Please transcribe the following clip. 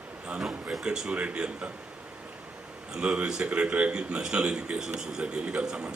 ನಾನು ವೆಂಕಟ ಶಿವರೆಡ್ಡಿ ಅಂತ, honorary ಸೆಕ್ರೆಟರಿಯಾಗಿ national education ಸೊಸೈಟಿಯಲ್ಲಿ ಕೆಲಸ ಮಾಡ್ತೀನಿ.